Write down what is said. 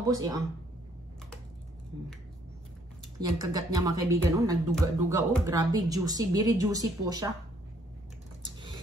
Ubos eh, ah. Yan kagat niya, mga kaibigan, oh, nagduga-duga, oh. Grabe, juicy, very juicy po siya.